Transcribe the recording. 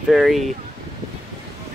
Very.